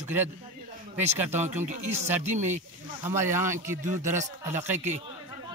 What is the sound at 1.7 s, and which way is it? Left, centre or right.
Speech, centre.